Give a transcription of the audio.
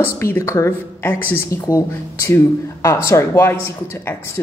Must be the curve x is equal to, y is equal to x to